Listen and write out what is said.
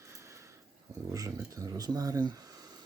Odłożymy ten rozmaryn.